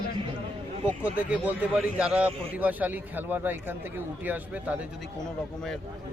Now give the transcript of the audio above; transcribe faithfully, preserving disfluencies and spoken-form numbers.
পক্ষ থেকে বলতে পারি, যারা প্রতিভাশালী খেলোয়াড়রা এখান থেকে উঠে আসবে, তাদের যদি কোনো রকমের।